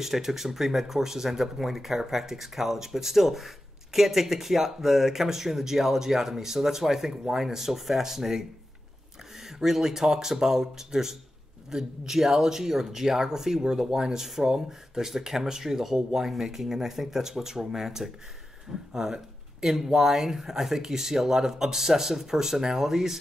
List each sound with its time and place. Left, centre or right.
0.0 s speech: centre